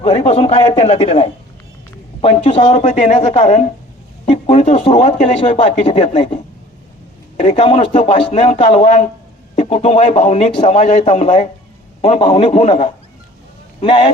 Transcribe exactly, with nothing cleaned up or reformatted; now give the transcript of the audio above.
घरी बसून काय आहे त्यांना दिलं नाही. पंचवीस हजार रुपये देण्याचं कारण की कोणी तर सुरुवात केल्याशिवाय बाकीचे देत नाही. ती रिकामं नुसतं भाषण कालवान, ती कुटुंब आहे, भावनिक समाज आहे, तमला आहे, म्हणून भावनिक होऊ नका. न्याया.